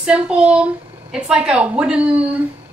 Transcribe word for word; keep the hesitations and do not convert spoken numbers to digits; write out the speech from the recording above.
Simple, it's like a wooden